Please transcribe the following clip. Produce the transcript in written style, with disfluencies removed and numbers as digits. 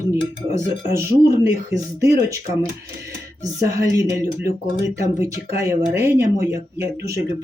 Ажурних, з дирочками. Взагалі не люблю, коли там витікає варення моє. Я дуже люблю.